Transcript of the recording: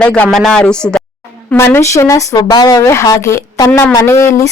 ಗಮನ ಹರಿಸಿದ. ಮನುಷ್ಯನ ಸ್ವಭಾವವೇ ಹಾಗೆ. ತನ್ನ ಮನೆಯಲ್ಲಿ.